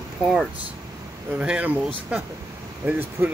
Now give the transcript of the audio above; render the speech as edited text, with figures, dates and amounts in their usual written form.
Parts of animals. They just put it.